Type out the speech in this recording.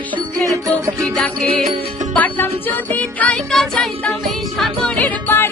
সুখের পক্ষী ডাকে, পারতাম যদি থাইকা যাইতাম এই সাগরের পাড়ে।